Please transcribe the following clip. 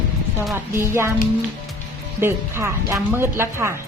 สวัสดียาม ดึกค่ะ ยามมืดแล้วค่ะ